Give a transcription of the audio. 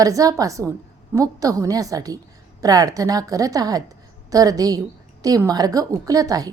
कर्जापासून मुक्त होण्यासाठी प्रार्थना करत आहात, तर देव ते मार्ग उकलत आहे.